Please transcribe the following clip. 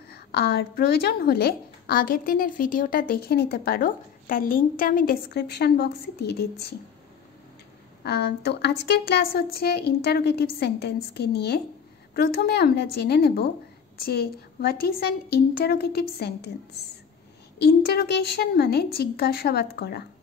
আর প্রয়োজন হলে আগের দিনের ভিডিওটা দেখে নিতে পারো, তার লিঙ্কটা আমি ডেসক্রিপশান বক্সে দিয়ে দিচ্ছি। তো আজকের ক্লাস হচ্ছে ইন্টারোগেটিভ সেন্টেন্সকে নিয়ে। প্রথমে আমরা জেনে নেব যে what is an interrogative sentence. Interrogation মানে জিজ্ঞাসাবাদ করা।